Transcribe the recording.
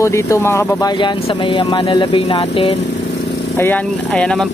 Dito mga kababayan sa may Manila Bay natin. Ayan naman.